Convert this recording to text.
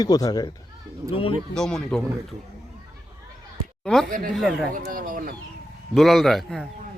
কোথায় এটা? তোমার? দুলাল রায়। দুলাল রায়। হ্যাঁ।